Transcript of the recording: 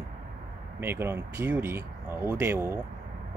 그런 비율이 5대5,